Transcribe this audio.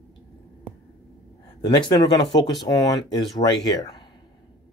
The next thing we're going to focus on is right here.